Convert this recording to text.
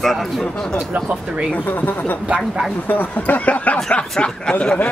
Lock off the ring. Bang, bang.